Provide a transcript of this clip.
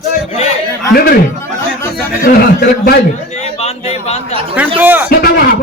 ನಿಂದ್ರಿ. Correct ಬಾಯ್ಲಿ. ಮತ್ತವ.